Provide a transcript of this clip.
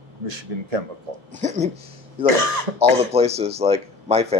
Michigan Chemical. I mean, like all the places like my family.